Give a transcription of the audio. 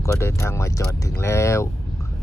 ก็เดินทางมาจอดถึงแล้ว